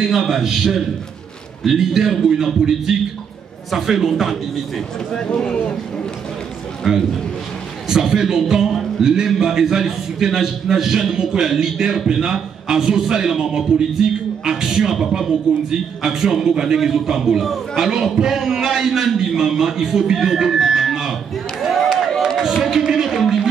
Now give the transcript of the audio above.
Nga ba jeune leader boye na politique, ça fait longtemps abimi te. Ça fait longtemps Lemba eza lisusu te na jeune moko ya leader mpena azosalela mama politique, action ya papa mokonzi, action ya mboka ndenge ezotambola. Alors mpo ngai nandimama, il faut bino bondima nga. Soki bino bondimi.